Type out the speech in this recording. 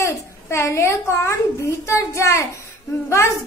पहले कौन भीतर जाए। बस।